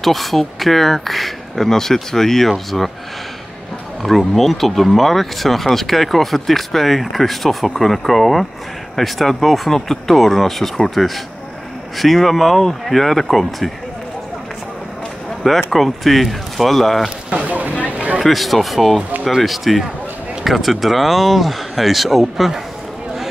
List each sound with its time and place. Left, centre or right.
0.0 s speech: centre
4.0 s speech: centre
15.4 s speech: centre
17.3 s a sound: right
18.2 s speech: centre